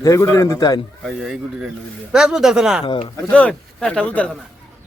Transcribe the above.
এই গুটি দিতাইন। এই গুটি দিলে। পেঁচ বুঝতে না, বুঝছেন? পেঁচটা বুঝতে না।